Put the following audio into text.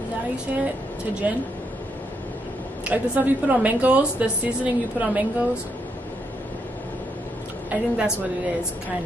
Is that how you say it? Tajín? Like the stuff you put on mangoes, the seasoning you put on mangoes. I think that's what it is, kind